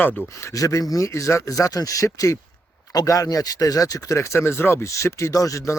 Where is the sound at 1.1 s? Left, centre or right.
Left.